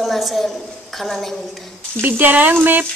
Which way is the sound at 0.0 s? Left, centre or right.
Centre.